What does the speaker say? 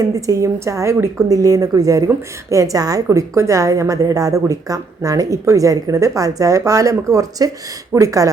എന്ത് ചെയ്യും, ചായ കുടിക്കുന്നില്ലേ എന്നൊക്കെ വിചാരിക്കും. അപ്പോൾ ഞാൻ ചായ കുടിക്കും, ചായ ഞാൻ മധുരം ഇടാതെ കുടിക്കാം എന്നാണ് ഇപ്പോൾ വിചാരിക്കുന്നത്. പാൽ ചായ, പാൽ നമുക്ക് കുറച്ച് കുടിക്കാമല്ലോ.